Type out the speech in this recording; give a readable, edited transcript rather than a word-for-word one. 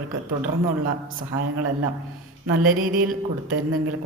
തുടർന്നുള്ള സഹായങ്ങളെല്ലാം നല്ല രീതിയിൽ കൊടുത്തിരുന്നെങ്കിൽ.